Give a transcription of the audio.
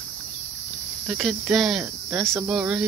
Look at that. That's about ready.